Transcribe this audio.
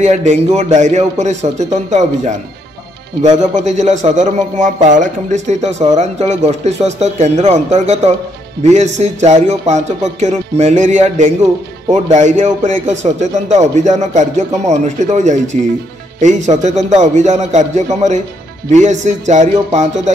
Dengue ଓ diarrhoea ଉପରେ ସଚେତନତା ଅଭିଯାନ। ଗଜପତି ଜିଲ୍ଲା ସଦର ମହକୁମା ପାରଳାଖେମୁଣ୍ଡି ସ୍ଥିତ ସହରାଞ୍ଚଳ ଗୋଷ୍ଠୀ ସ୍ୱାସ୍ଥ୍ୟ କେନ୍ଦ୍ର ଅନ୍ତର୍ଗତ ଭିଏସ୍ସି 4 ଓ 5 ପକ୍ଷରୁ ମ୍ୟାଲେରିଆ, ଡେଙ୍ଗୁ ଓ ଡାଇରିଆ ଉପରେ ଏକ ସଚେତନତା ଅଭିଯାନ କାର୍ଯ୍ୟକ୍ରମ ଅନୁଷ୍ଠିତ ହୋଇଯାଇଛି। ଏହି ସଚେତନତା ଅଭିଯାନ କାର୍ଯ୍ୟକ୍ରମରେ ଭିଏସ୍ସି 4 ଓ 5।